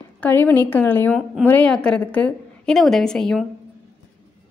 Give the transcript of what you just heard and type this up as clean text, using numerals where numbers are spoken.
கழிவு நீக்கங்களையும் முறையாக்கிறதுக்கு இதை உதவி செய்யும்.